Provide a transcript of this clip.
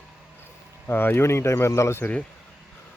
Evening time இருந்தாலும் சரி.